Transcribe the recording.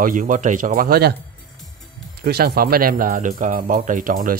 Bảo dưỡng bảo trì cho các bác hết nha. Cứ sản phẩm bên em là được bảo trì trọn đời.